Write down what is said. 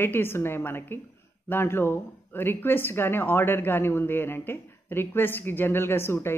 Varieties ఉన్నాయి మనకి. దాంట్లో రిక్వెస్ట్ కానీ ఆర్డర్ కానీ ఉంది అని అంటే రిక్వెస్ట్కి జనరల్గా సూట్.